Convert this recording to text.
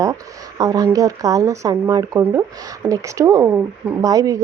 ಅವ್ರು ಹಾಗೆ ಅವ್ರ ಕಾಲನ್ನ ಸಣ್ಣ ಮಾಡಿಕೊಂಡು ನೆಕ್ಸ್ಟು ಬಾಯಿ ಬೀಗ.